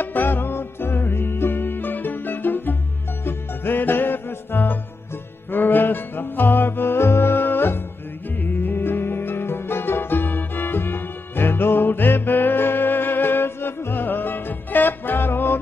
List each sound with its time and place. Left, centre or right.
0.0 s music: left